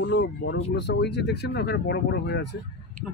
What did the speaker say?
বড়গুলো সব ওই যে দেখছেন না, ওখানে বড় বড় হয়ে আছে।